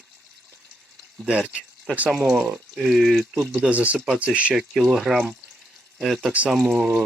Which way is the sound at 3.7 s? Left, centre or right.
Right.